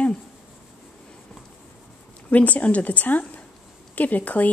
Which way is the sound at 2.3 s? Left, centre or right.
Left.